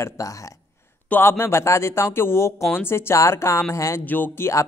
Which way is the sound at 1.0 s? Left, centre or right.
Left.